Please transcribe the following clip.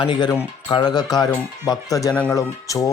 സ്ഥാനികരും കഴകക്കാരും ഭക്തജനങ്ങളും.